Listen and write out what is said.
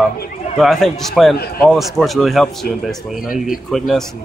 But I think just playing all the sports really helps you in baseball. You know, you get quickness and